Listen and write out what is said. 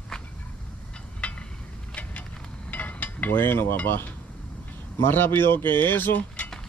Bueno, papá. Más rápido que eso.